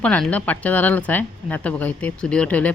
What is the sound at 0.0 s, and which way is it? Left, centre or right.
Speech, centre.